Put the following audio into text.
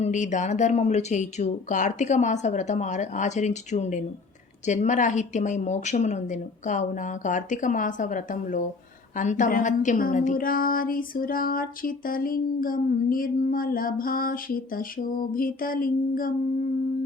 నుండి దానధర్మములు చేయుచు కార్తీక మాస వ్రతం ఆచరించుచు ఉండెను. జన్మరాహిత్యమై మోక్షము నొందెను. కావున కార్తీక మాస వ్రతంలో అంత మహత్యమున్నది. బ్రహ్మమురారిసురార్చితలింగం నిర్మలభాషితశోభితలింగం.